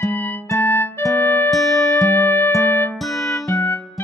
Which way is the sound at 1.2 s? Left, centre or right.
Left.